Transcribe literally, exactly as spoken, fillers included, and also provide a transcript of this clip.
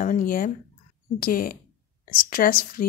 ये है कि स्ट्रेस फ्री।